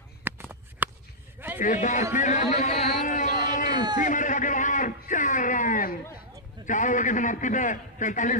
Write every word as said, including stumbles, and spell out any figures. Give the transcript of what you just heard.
एक बार फिर सीमा रेखा के बाहर चार रन। चार ओवर की समाप्ति पे सैंतालीस।